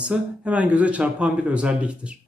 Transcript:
Hemen göze çarpan bir özelliktir.